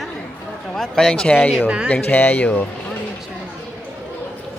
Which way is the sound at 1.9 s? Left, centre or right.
Left.